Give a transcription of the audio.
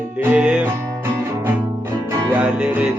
Yerlere.